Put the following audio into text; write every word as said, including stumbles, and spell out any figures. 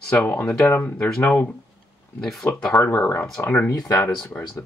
So on the Denim, there's no, they flipped the hardware around. So underneath that is, is the